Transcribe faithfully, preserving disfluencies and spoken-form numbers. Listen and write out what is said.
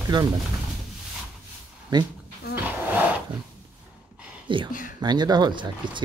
Különben? Mi? Jó, menj oda hozzá, kicsi.